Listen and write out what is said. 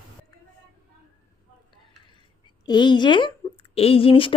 এই যে এই জিনিসটা।